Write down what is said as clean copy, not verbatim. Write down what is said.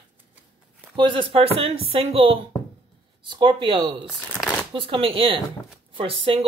Who is this person? Single Scorpios. Who's coming in for single?